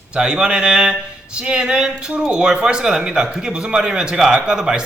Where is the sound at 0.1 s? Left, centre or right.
Centre.